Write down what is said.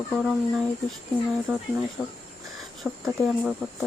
গরম নাই, বৃষ্টি নাই, রোদ নাই, সবটাতেই আমগো করতে।